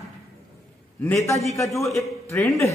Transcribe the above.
नेताजी का जो एक ट्रेंड।